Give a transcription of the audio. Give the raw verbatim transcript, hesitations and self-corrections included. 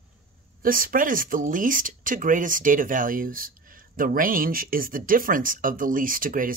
The spread is the least to greatest data values. The range is the difference of the least to greatest.